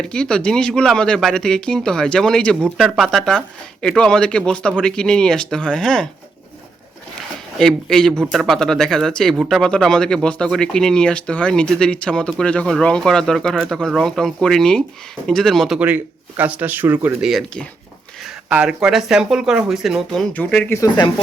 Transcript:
আর কি। তো জিনিসগুলো আমাদের বাইরে থেকে কিনতে হয়, যেমন এই যে ভুট্টার পাতাটা, এটাও আমাদেরকে বস্তা ভরে কিনে নিয়ে আসতে হয়। হ্যাঁ, এই এই যে ভুট্টার পাতাটা দেখা যাচ্ছে, এই ভুট্টার পাতাটা আমাদেরকে বস্তা করে কিনে নিয়ে আসতে হয়। নিজেদের ইচ্ছা মতো করে যখন রং করা দরকার হয় তখন রং টং করে নিই, নিজেদের মতো করে কাজটা শুরু করে দিই আর কি। আর কয়টা স্যাম্পল করা হয়েছে নতুন জুটের কিছু স্যাম্পল।